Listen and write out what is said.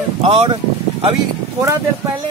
और अभी थोड़ा देर पहले।